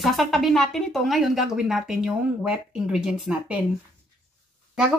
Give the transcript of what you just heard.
Sasantabi natin ito. Ngayon, gagawin natin yung wet ingredients natin. Gagawin